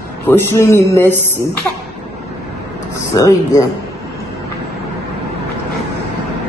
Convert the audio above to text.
For showing me mercy. Sorry, dear.